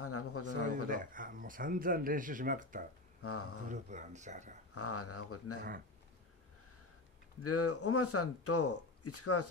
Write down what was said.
あ、なるほど。そういうね、もう散々練習しまくったグループなんですよ、あれは。ああ、なるほどね。で、おまさんと市川さ